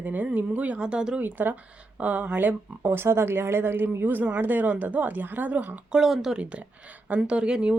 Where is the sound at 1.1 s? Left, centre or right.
Right.